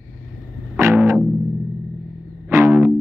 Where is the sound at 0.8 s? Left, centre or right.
Right.